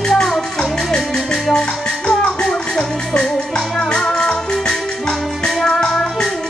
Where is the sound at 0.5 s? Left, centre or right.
Centre.